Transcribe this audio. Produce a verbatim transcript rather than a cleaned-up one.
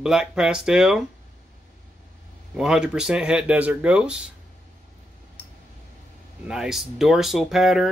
Black pastel, one hundred percent het desert ghost. Nice dorsal pattern.